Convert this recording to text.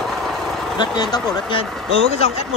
Rất nhanh, tốc độ rất nhanh. Đối với cái dòng S1.